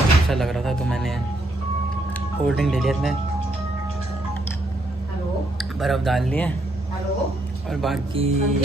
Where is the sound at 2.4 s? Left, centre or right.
Centre.